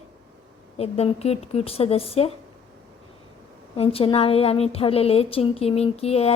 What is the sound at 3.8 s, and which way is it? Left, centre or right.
A woman's voice, left.